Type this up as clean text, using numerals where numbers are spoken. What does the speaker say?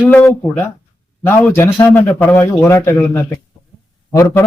ಎಲ್ಲವೂ ಕೂಡ ನಾವು ಜನಸಾಮಾನ್ಯರ ಪರವಾಗಿ ಹೋರಾಟಗಳನ್ನ ತೆಗೆದುಕೊಂಡು ಅವರ ಪರ.